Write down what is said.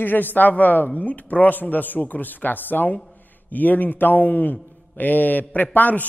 Já estava muito próximo da sua crucificação e ele então prepara os